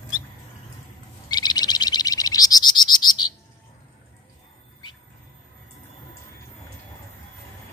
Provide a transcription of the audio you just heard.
(no speech)